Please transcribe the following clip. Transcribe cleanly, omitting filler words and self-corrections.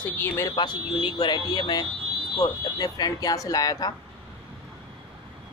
कि ये मेरे पास एक यूनिक वैरायटी है, मैं इसको अपने फ्रेंड के यहाँ से लाया था।